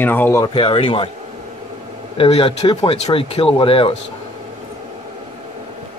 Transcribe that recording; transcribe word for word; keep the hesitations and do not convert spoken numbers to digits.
In a whole lot of power anyway. There we go, two point three kilowatt hours.